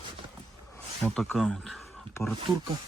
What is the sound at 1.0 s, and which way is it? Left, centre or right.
Speech, centre.